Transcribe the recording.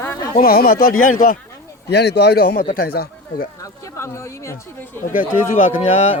ဟိုမှာသွား ဒီကနေသွား ဒီကနေသွားပြီးတော့ ဟိုမှာသွားထိုင်စား။ ဟုတ်ကဲ့။ ကြက်ပေါင်ကြော်ကြီးများရှိလို့ရှိရင်။ ဟုတ်ကဲ့၊ ကျေးဇူးပါခင်ဗျာ။